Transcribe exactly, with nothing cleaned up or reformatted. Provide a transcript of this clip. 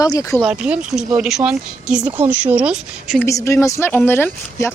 Yakıyorlar biliyor musunuz, böyle şu an gizli konuşuyoruz. Çünkü bizi duymasınlar. Onların.